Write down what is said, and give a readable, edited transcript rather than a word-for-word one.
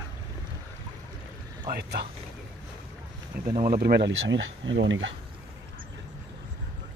Ahí está. Ahí tenemos la primera lisa, mira, mira qué bonita.